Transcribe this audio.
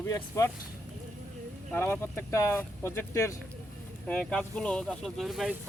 খুবই এক্সপার্ট। আর আমার প্রত্যেকটা প্রজেক্টের কাজগুলো আসলে জহির ভাই।